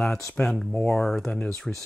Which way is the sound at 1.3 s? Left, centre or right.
Left.